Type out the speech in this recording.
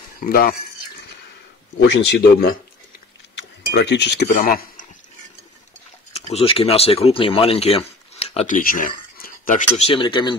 Да, очень съедобно. Практически прямо кусочки мяса и крупные, и маленькие, отличные. Так что всем рекомендую.